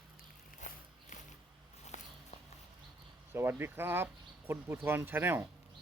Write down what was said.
สวัสดีครับ คนภูทร Channel.